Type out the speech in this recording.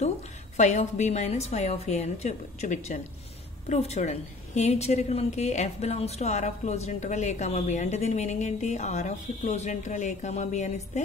To phi of b minus phi of a అని చూపించాలి. Proof చూడండి, ఏమి ఇచ్చారు ఇక్కడ మనకి? F belongs to R of closed interval a comma b. అంటే దీని మీనింగ్ ఏంటి? R of closed interval a comma b అని ఇస్తే.